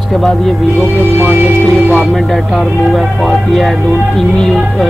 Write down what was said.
उसके बाद ये वीवो के मॉडल्स के लिए format data, remove FRP, add on IMEI।